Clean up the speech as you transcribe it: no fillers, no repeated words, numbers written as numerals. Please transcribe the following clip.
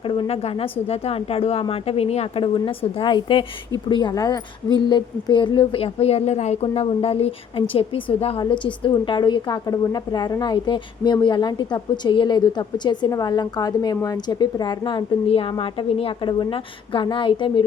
అక్కడ ఉన్న ఘన సుధాతో అంటాడు. ఆ మాట విని అక్కడ ఉన్న సుధా అయితే ఇప్పుడు ఎలా వీళ్ళ పేర్లు ఎఫ్ఐఆర్లో రాయకుండా ఉండాలి అని చెప్పి సుధా ఆలోచిస్తూ ఉంటాడు. ఇక అక్కడ ఉన్న ప్రేరణ అయితే మేము ఎలాంటి తప్పు చేయలేదు, తప్పు చేసిన వాళ్ళం కాదు మేము అని చెప్పి ప్రేరణ అంటుంది. ఆ మాట విని అక్కడ ఉన్న ఘన అయితే మీరు.